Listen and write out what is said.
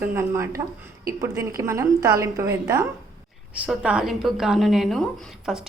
ఉందన్నమాట. ఇప్పుడు దీనికి మనం తాలింపు వేద్దాం. సో తాలింపుకు గాను నేను ఫస్ట్